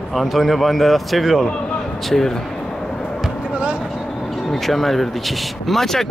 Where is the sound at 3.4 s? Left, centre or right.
Right.